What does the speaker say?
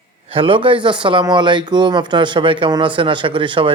Hello guys, আসসালামু আলাইকুম। আপনারা সবাই কেমন আছেন? আশা করি সবাই।